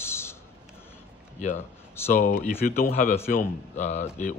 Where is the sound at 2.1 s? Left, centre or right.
Left.